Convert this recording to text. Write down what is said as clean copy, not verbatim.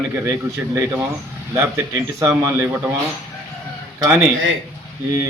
రేకుల షెడ్లు వేయటమో లేకపోతే టెంట్ సామాన్లు ఇవ్వటమో కానీ ఈ.